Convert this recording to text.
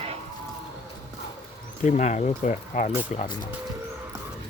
ที่มาก็คือพาลูกหลานมา